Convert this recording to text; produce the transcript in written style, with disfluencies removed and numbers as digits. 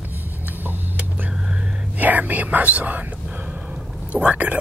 Yeah, me and my son, we're gonna